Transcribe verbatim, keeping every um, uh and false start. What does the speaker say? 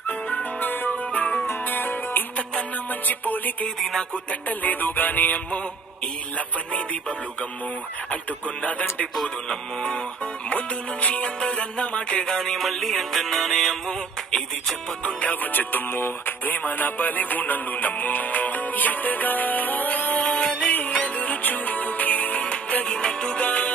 ఇంతకన్నా మంచి పోలికేది నాకు తట్టలేదు గాని అమ్ము, ఈ లవ్ అనేది బబ్లు గమ్ము, అంటుకున్నదంటే పోదు నమ్ము. ముందు నుంచి అందరన్న మాటే గాని మళ్ళీ అంటున్నానే అమ్ము, ఇది చెప్పకుండా వచ్చే తుమ్ము, ప్రేమ నా పలేవు నన్ను నమ్ము. ఎంతగానే ఎదురు చూపుకి తగినట్టుగా.